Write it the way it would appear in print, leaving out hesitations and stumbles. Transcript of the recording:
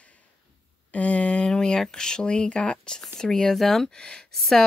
And we actually got 3 of them. So